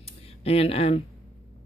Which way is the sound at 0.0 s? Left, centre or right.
Left.